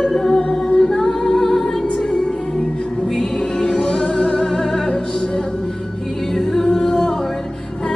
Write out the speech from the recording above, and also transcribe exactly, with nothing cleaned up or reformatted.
No life to gain. We worship you, Lord.